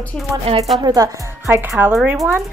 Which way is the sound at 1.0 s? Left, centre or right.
Right.